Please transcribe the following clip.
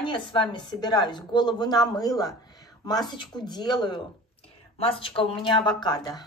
Я с вами собираюсь, голову намыла, масочку делаю. Масочка у меня авокадо.